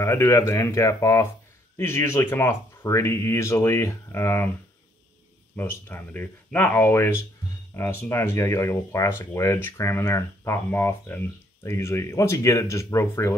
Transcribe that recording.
I do have the end cap off. These usually come off pretty easily. Most of the time they do. Not always. Sometimes you gotta get like a little plastic wedge, cram in there and pop them off. And they usually, once you get it just broke free a little.